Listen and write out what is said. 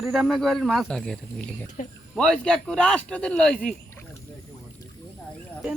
বাড়ির মাছ। আগে। মহিষকে রাষ্ট্র দিন লইছি।